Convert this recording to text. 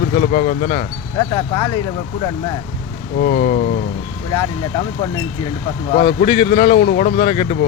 சொல்ல பார்க்க வந்தேனா? காலையில் கூடணுமே. ஓ. ஒரு யாரும் இல்லை, தமிழ் பொண்ணு இருந்துச்சு, ரெண்டு பசங்க. அதை குடிக்கிறதுனால உனக்கு உடம்பு தானே கெட்டு போகும்.